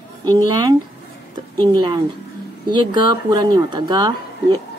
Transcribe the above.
England तो England, ये ग पूरा नहीं होता, ग ये।